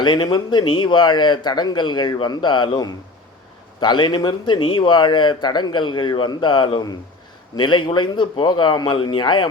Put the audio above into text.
தலை நிமிர்ந்து நீ வாழ தடங்கல்கள் வந்தாலும், தலை நிமிர்ந்து நீ வாழ தடங்கல்கள் வந்தாலும், நிலைகுலைந்து போகாமல் நியாயம்.